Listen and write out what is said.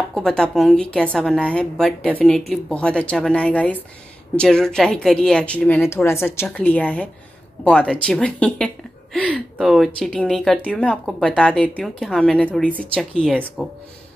आपको बता पाऊँगी कैसा बना है, बट डेफिनेटली बहुत अच्छा बना है गाइस, ज़रूर ट्राई करिए। एक्चुअली मैंने थोड़ा सा चख लिया है, बहुत अच्छी बनी है। तो चीटिंग नहीं करती हूँ मैं, आपको बता देती हूँ कि हाँ मैंने थोड़ी सी चखी है इसको।